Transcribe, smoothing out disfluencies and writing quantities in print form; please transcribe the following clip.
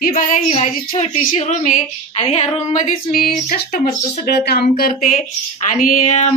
ही बघा, ही माझी छोटीशी रूम आहे आणि ह्या रूम मध्येच मी कस्टमरचं सगळं काम करते आणि.